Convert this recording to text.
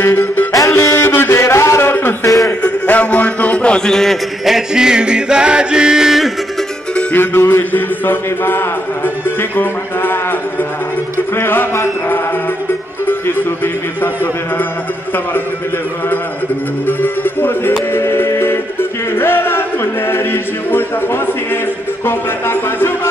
É lindo gerar outro ser, é muito prazer, é divindade. E no Egito só quem manda, quem comandava Cleópatra, que submissa soberana, estava sempre levando poder. Guerreiras mulheres de muita consciência, completa quase uma.